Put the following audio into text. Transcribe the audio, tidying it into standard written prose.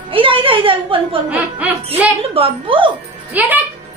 इधर इधर इधर, ऊपर ऊपर ऊपर। ले। बाबू। ये देख।